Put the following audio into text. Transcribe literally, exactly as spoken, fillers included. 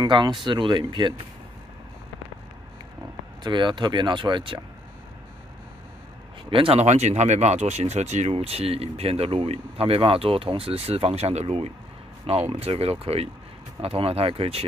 刚刚试录的影片，这个要特别拿出来讲。原厂的环景它没办法做行车记录器影片的录影，它没办法做同时四方向的录影。那我们这个都可以。那同样它也可以切。